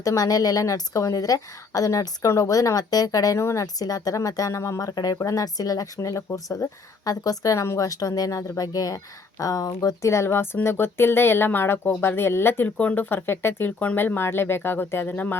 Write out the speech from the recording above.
ಮತ್ತು ಮನೇಲೆಲ್ಲ ನಡ್ಸ್ಕೊಬಂದಿದ್ರೆ ಅದು ನಡ್ಸ್ಕೊಂಡು ಹೋಗ್ಬೋದು. ನಮ್ಮ ಅತ್ತೆ ಕಡೆಯೂ ನಡ್ಸಿಲ್ಲ ಆ ಥರ, ಮತ್ತು ನಮ್ಮ ಅಮ್ಮರ ಕಡೆ ಕೂಡ ನಡ್ಸಿಲ್ಲ ಲಕ್ಷ್ಮಿನೆಲ್ಲ ಕೂರಿಸೋದು. ಅದಕ್ಕೋಸ್ಕರ ನಮಗೂ ಅಷ್ಟೊಂದೇನು ಅದ್ರ ಬಗ್ಗೆ ಗೊತ್ತಿಲ್ಲ ಅಲ್ವಾ. ಸುಮ್ಮನೆ ಗೊತ್ತಿಲ್ಲದೆ ಎಲ್ಲ ಮಾಡೋಕ್ಕೆ ಹೋಗ್ಬಾರ್ದು. ಎಲ್ಲ ತಿಳ್ಕೊಂಡು ಪರ್ಫೆಕ್ಟಾಗಿ ತಿಳ್ಕೊಂಡ್ಮೇಲೆ ಮಾಡಲೇಬೇಕಾಗುತ್ತೆ ಅದನ್ನು.